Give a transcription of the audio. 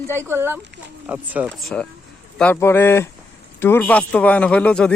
Enjoy করলাম। আচ্ছা আচ্ছা, তারপরে ট্যুর বাস্তবায়ন হলো যদি।